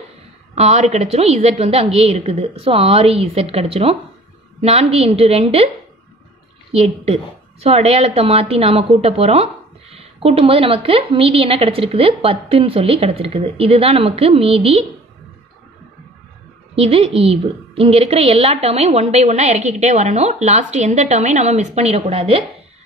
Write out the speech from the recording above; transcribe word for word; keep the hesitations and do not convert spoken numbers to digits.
ஆறு கிடச்சிரும். இசட் வந்து அங்கேயே இருக்குது. ஸோ ஆறு இசட் கிடச்சிரும். நான்கு இன்ட்டு ரெண்டு எட்டு. ஸோ அடையாளத்தை மாற்றி நாம் கூட்ட போகிறோம். கூட்டும்போது நமக்கு மீதி என்ன கிடச்சிருக்குது? பத்துன்னு சொல்லி கிடச்சிருக்குது. இதுதான் நமக்கு மீதி, இது ஈவு. இங்கே இருக்கிற எல்லா டேர்மையும் ஒன் பை ஒன்னாக இறக்கிக்கிட்டே வரணும். லாஸ்ட் எந்த டேர்மையும் நம்ம மிஸ் பண்ணிடக்கூடாது.